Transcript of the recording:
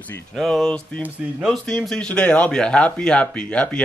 Siege, no Steam Siege, no Steam Siege today, and I'll be a happy, happy, happy,